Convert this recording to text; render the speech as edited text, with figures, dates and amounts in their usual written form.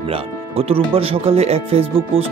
ইমরান। গত রোববার সকালে এক ফেসবুক পোস্ট।